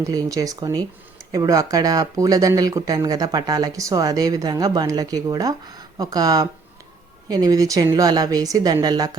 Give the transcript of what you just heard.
Clean చేసుకొని ఇప్పుడు అక్కడ పూలదండలు కుట్టాను కదా పటాలకి, సో అదే విధంగా బండ్లకి కూడా ఒక 8 చెండ్లు అలా వేసి దండల్లా.